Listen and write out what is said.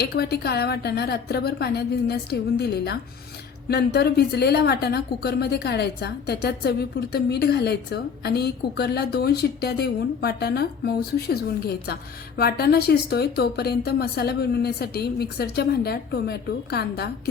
एक वाटी काळा वाटाणा रात्रभर पाण्यात भिजण्यास ठेवून दिलेला. नंतर भिजलेला वाटाणा कुकरमध्ये काढायचा, त्याच्यात चवीपुरतं मीठ घालायचं आणि कुकरला 2 शिट्ट्या देऊन वाटाणा मऊसूद शिजवून घ्यायचा. वाटाणा शिजतोय तोपर्यंत मसाला बनवण्यासाठी मिक्सरच्या भांड्यात टोमॅटो, कांदा,